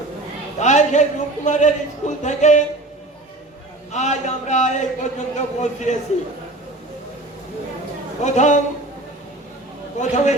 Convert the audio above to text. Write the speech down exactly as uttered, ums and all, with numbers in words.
তাই সেই রূপকুমারের স্কুল থেকে আজ আমরা এই পর্যন্ত পৌঁছেছি। প্রথম প্রথমে।